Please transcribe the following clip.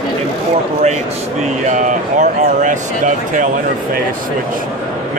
Incorporates the RRS dovetail interface, which